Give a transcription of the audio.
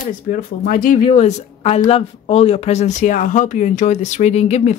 That is beautiful. My dear viewers, I love all your presence here. I hope you enjoyed this reading. Give me